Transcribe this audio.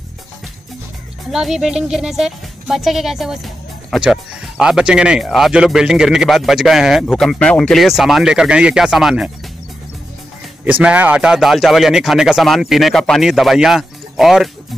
हम लोग अभी बिल्डिंग गिरने से बचेंगे कैसे वो? अच्छा, आप बचेंगे नहीं। आप जो लोग बिल्डिंग गिरने के बाद बच गए हैं भूकंप में, उनके लिए सामान लेकर गए। ये क्या सामान है? इसमें है आटा, दाल, चावल यानी खाने का सामान, पीने का पानी, दवाइयाँ और।